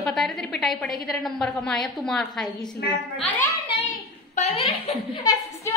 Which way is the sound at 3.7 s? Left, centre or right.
Left.